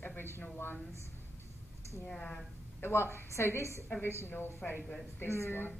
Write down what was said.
Original ones. Yeah. Well, so this original fragrance, this one,